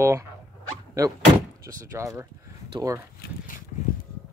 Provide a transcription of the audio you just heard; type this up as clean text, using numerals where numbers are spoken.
Nope, just a driver door.